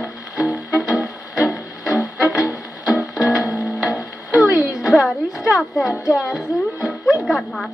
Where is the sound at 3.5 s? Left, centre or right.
Left.